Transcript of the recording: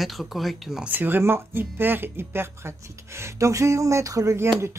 Mettre correctement. C'est vraiment hyper, hyper pratique. Donc, je vais vous mettre le lien de